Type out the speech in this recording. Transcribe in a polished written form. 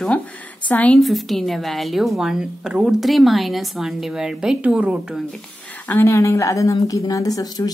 Sine 15-ന്റെ value 1 root 3 minus 1 divide by 2 root 2 കിട്ടി. അങ്ങനെയാണെങ്കിൽ അത് നമുക്ക് ഇതിനകത്ത് സബ്സ്റ്റിറ്റ്യൂട്ട്.